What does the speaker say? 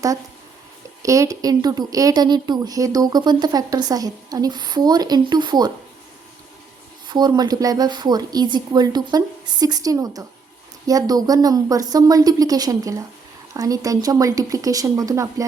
8 into 2, 8 आणि 2 हे दोघं पण तर फॅक्टर्स आहेत आणि 4 into 4, 4 multiply by 4 is equal to पण 16 होतं. या दोघं नंबरचं मल्टिप्लिकेशन केलं आणि त्यांच्या मल्टिप्लिकेशनमधून आपल्याला.